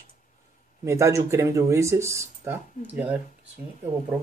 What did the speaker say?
Metade do creme do Reese's, tá? Galera, sim, eu vou provar.